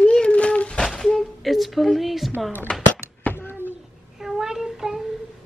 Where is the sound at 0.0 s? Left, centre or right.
Left.